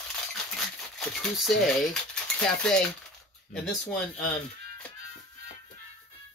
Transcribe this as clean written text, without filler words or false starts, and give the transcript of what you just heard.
The Poussey Cafe. And this one,